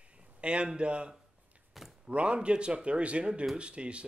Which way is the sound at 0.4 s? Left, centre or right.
Right.